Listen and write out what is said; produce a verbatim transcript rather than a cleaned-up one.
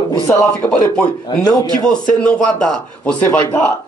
O celular fica para depois. Não que você não vá dar. Você vai dar.